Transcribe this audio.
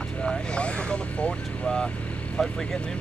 Anyway, look, I look forward to hopefully getting